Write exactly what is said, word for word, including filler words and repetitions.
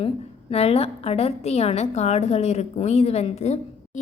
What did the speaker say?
நல்லா அடர்த்தியான காடுகள் இருக்கும். இது வந்து.